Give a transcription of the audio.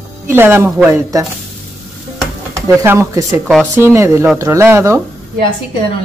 Y la damos vuelta. Dejamos que se cocine del otro lado. Y así quedaron.